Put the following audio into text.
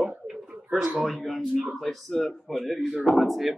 First of all, you're going to need a place to put it, either on a table.